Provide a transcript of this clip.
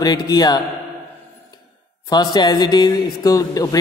Operate किया, first as it is इसको।